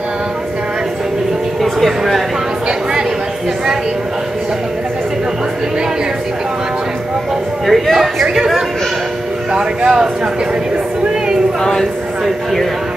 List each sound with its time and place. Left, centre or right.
1.6 s speech: centre
7.6 s a sound: centre
9.5 s speech: right
11.6 s speech: centre